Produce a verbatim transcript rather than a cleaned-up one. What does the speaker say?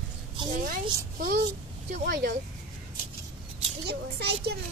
ហ្នឹងហើយ គឺជឿអីទៅ ខ្សែជើង។